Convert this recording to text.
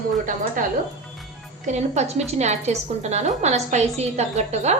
3 టమాటాలు. నేను పచ్చిమిర్చిని యాడ్ చేసుకుంటున్నాను. మన స్పైసీ తగ్గట్టుగా.